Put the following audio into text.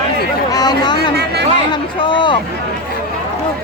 น้องนำโชค